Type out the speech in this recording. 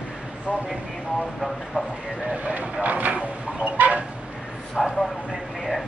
Så vil vi nå straks passere øya Munkholmen. Her var det opprinnelig et